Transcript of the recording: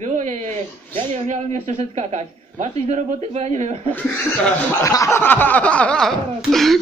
Ojej, ja nie wiem, ja bym jeszcze szedł skakać. Masz coś do roboty, bo ja nie wiem.